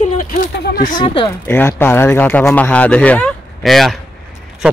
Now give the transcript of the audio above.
Que ela tava amarrada. É a parada que ela tava amarrada, Rê. É. Só.